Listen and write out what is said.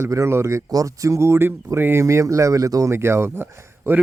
താല്പര്യമുള്ളവർക്ക് കുറച്ചും കൂടി പ്രീമിയം ലെവലിൽ തോന്നിക്കാവുന്ന ഒരു.